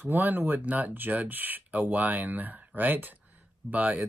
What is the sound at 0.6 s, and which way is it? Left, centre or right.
Speech, right.